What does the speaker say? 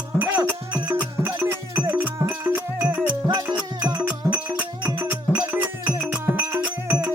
கண்ணி இல்லை மானே, கண்ணி இல்லை மானே.